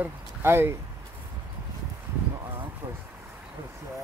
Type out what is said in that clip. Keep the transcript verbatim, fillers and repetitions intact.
Ay, no, ah, first. First.